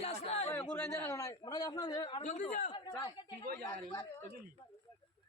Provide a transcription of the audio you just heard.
জলদি যাও। যাও। তুমি কই যাও?